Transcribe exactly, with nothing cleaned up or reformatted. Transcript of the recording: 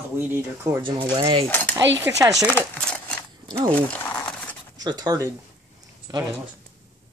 The weed eater cord's in my way. Hey, you could try to shoot it. No. It's retarded. No, it isn't.